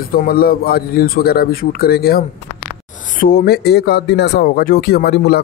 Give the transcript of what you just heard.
तो मतलब आज रील्स वगैरह भी शूट करेंगे हम। 100 में एक आध दिन ऐसा होगा जो कि हमारी मुलाकात।